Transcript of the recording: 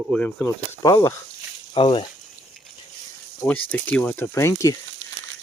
Увімкнути спалах, але ось такі от опеньки.